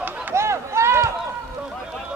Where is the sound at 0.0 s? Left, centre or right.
Right.